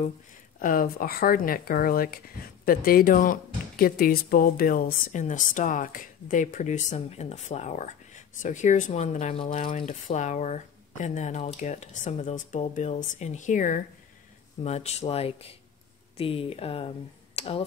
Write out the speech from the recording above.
Of a hardneck garlic, but they don't get these bulbils in the stalk. They produce them in the flower. So here's one that I'm allowing to flower, and then I'll get some of those bulbils in here, much like the elephant.